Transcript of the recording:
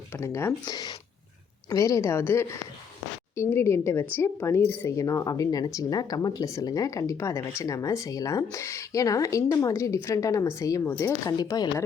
பண்ணுங்கள். வேறு ஏதாவது இன்க்ரீடியண்ட்டை வச்சு பன்னீர் செய்யணும் அப்படின்னு நினச்சிங்கன்னா கமெண்ட்டில் சொல்லுங்கள். கண்டிப்பாக அதை வச்சு நம்ம செய்யலாம். ஏன்னா இந்த மாதிரி டிஃப்ரெண்ட்டாக நம்ம செய்யும் போது கண்டிப்பாக எல்லோரும்.